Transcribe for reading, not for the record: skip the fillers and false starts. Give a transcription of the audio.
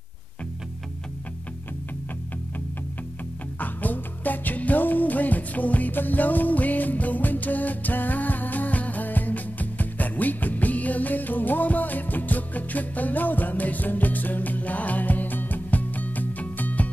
I hope that you know when it's 40 below in the winter time that we could be a little warmer if we took a trip below the Mason-Dixon line.